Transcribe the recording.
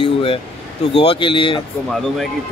है, तो गोवा के लिए आपको मालूम है कि।